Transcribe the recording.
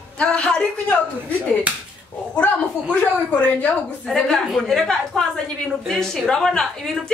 Aha, ariko inyota ufite, uriya mufuka uje wikoreye njyewe ugusize n'imvune. Reka twazanye ibintu byinshi, urabona ibintu.